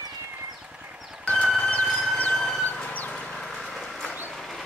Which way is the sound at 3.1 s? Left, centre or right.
Centre.